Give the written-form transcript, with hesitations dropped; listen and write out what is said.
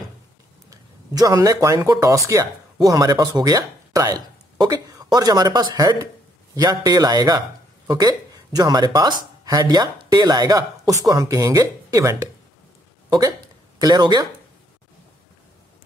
जो हमने कॉइन को टॉस किया वो हमारे पास हो गया ट्रायल। ओके, और जो हमारे पास हेड या टेल आएगा, ओके, जो हमारे पास हेड या टेल आएगा उसको हम कहेंगे event. Okay, clear हो गया।